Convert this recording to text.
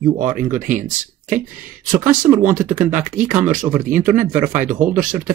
You are in good hands. Okay, so customer wanted to conduct e-commerce over the internet, verify the holder certificate.